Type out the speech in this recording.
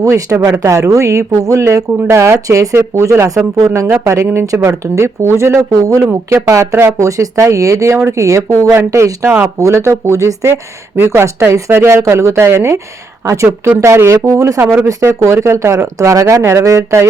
ఇష్టపడతారు. ఈ పువ్వులు లేకుండా చేసే పూజలు అసంపూర్ణంగా పరిగణించబడుతుంది. పూజలో పువ్వులు ముఖ్య పాత్ర పోషిస్తాయి. ఏ దేవుడికి ఏ పువ్వు అంటే ఇష్టం ఆ పూలతో పూజిస్తే మీకు అష్ట ఐశ్వర్యాలు కలుగుతాయని చెప్తుంటారు. ఏ పువ్వులు సమర్పిస్తే కోరికలు త్వరగా నెరవేరుతాయో.